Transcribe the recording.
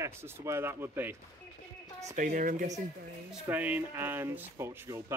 Guess as to where that would be. Spain area, I'm guessing? Spain and Portugal.